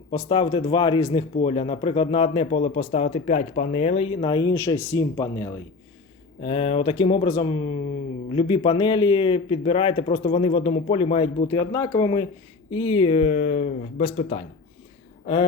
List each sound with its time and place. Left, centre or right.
0.1 s speech: left
6.4 s speech: left